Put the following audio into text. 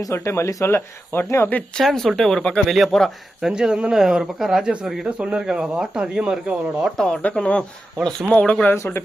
சொல்லிட்டு மல்லி சொல்ல உடனே அப்படியே சேன்னு சொல்லிட்டு ஒரு பக்கம் வெளியே போறான். ரஞ்சித் வந்து ஒரு பக்கம் ராஜேஸ்வரி கிட்ட சொல்லிருக்காங்க, அவள் ஆட்டம் அதிகமாக இருக்கு, அவளோட ஆட்டம் அடக்கணும், அவளை சும்மா விடக்கூடாதுன்னு சொல்லிட்டு.